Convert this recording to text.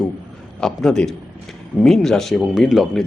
আপনাদের মীন রাশি এবং মীন লগ্নের।